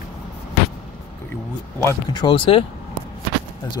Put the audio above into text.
Got your wiper controls here, as